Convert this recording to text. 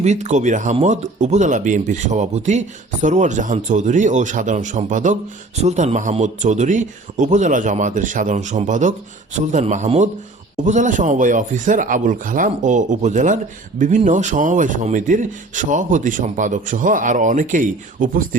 কবির আহমদ, উপজেলা বিএনপির সভাপতি সরোয়ার জাহান চৌধুরী ও সাধারণ সম্পাদক সুলতান মাহমুদ চৌধুরী, উপজেলা জামায়াতের সাধারণ সম্পাদক সুলতান মাহমুদ, উপজেলা সমবায় অফিসার আবুল কালাম ও উপজেলার বিভিন্ন সমবায় সমিতির সভাপতি সম্পাদক সহ আরও অনেকেই উপস্থিত।